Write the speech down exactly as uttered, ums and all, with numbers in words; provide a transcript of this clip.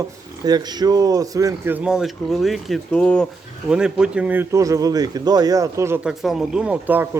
якщо свинки з маличку великі, то вони потім і теж великі. Да, я теж так само думав, також.